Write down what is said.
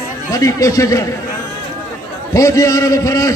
وڏي ڪوشش آ. فوجي عرب فراش.